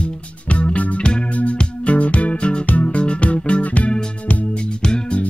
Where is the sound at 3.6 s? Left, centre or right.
Left.